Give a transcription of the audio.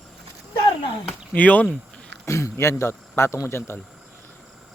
Darna! Yun. Yan, Dot. Patong mo dyan, tol.